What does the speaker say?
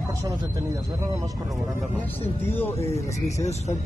Personas detenidas, ¿verdad? Nada más corroborando. En ese sentido, las investigaciones están.